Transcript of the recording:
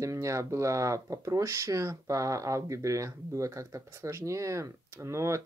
Для меня была попроще, по алгебре было как-то посложнее, но.